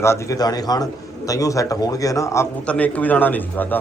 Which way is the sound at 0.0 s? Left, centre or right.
Centre.